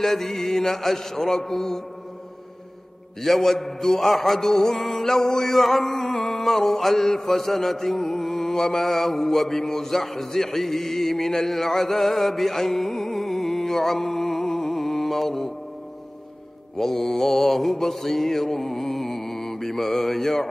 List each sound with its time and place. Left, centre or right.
0.0 s mantra: centre
3.2 s a sound: centre
16.7 s mantra: centre